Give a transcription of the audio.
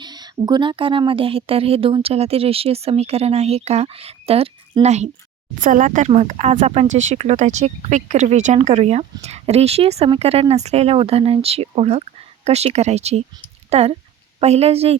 गुणाकारामध्ये आहे, तर हे दोन चलातील रेषीय समीकरण आहे का? तर नाही. चला तर मग आज आपण जे शिकलो त्याचे क्विक रिव्हिजन करूया. रेषीय समीकरण नसलेल्या उदाहरणांची ओळख कशी करायची? तर पहिलं जे